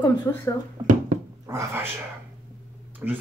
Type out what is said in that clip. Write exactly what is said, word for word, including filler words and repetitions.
Comme sauce, ça. Oh la vache. Je